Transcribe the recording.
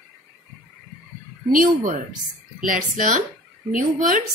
New words. Let's learn new words.